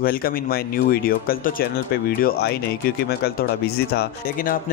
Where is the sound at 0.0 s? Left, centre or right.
Left.